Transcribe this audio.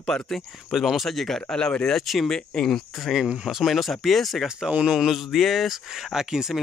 Parte, pues vamos a llegar a la vereda Chimbe en más o menos a pie, se gasta uno unos 10 a 15 minutos.